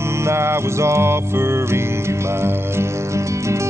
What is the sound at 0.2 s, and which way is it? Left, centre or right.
Music, right.